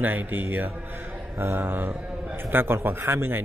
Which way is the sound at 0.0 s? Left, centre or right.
Right.